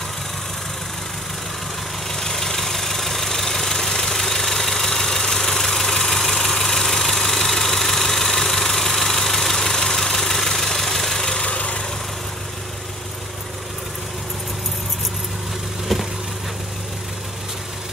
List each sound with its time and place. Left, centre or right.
2.0 s vehicle: centre
5.2 s engine: centre
6.0 s vehicle: centre
11.4 s vehicle: left
15.9 s vehicle: centre